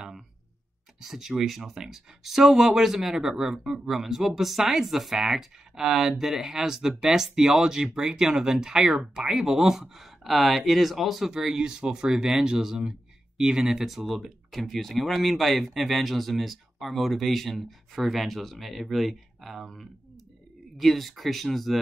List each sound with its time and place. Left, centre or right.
1.0 s speech: centre
13.8 s speech: centre